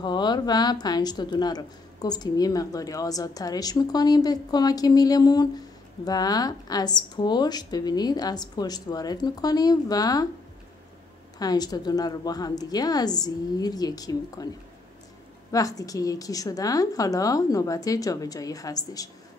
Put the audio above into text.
و 5 تا دونه رو گفتیم یه مقداری آزادترش می‌کنیم به کمک میلمون و از پشت، ببینید از پشت وارد می‌کنیم و 5 تا دونه رو با هم دیگه از زیر یکی می‌کنیم. وقتی که یکی شدن، حالا نوبت جابجایی هستش.